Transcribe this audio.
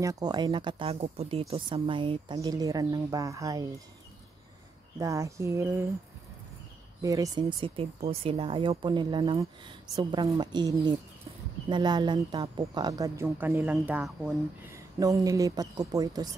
Ko ay nakatago po dito sa may tagiliran ng bahay. Dahil very sensitive po sila. Ayaw po nila ng sobrang mainit. Nalalanta po kaagad yung kanilang dahon. Noong nilipat ko po ito sa